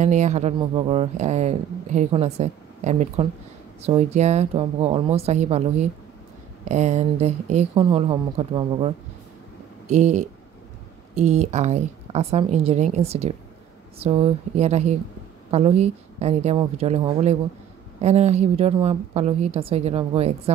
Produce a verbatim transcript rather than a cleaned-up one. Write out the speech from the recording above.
And এয়া হাতত মোৰ ভাগৰ হেৰিখন আছে, এডমিটখন। চ' এতিয়া তোমালোকৰ অলমষ্ট আহি পালোহি। এণ্ড এইখন হ'ল সন্মুখত তোমালোকৰ এ ই I Assam engineering institute. চ' ইয়াত আহি পালোহি। এণ্ড এতিয়া মই ভিতৰলৈ সোমাব লাগিব। এণ্ড আহি ভিতৰত সোমা পালোহি। তাৰপিছত এতিয়া তোমালোকৰ এক্সাম।